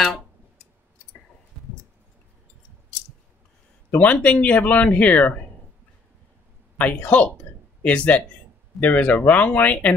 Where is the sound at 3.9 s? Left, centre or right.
Left.